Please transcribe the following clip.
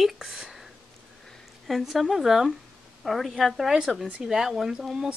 And some of them already have their eyes open. See, that one's almost